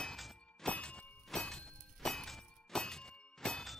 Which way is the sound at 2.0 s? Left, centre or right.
Centre.